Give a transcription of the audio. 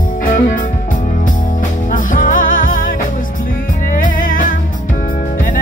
My heart, it was bleeding, and